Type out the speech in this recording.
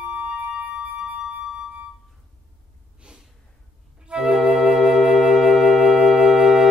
(no speech)